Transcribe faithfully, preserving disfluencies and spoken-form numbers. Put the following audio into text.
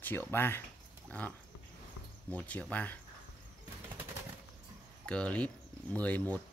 Triệu ba. Đó, một triệu ba. Clip mười một.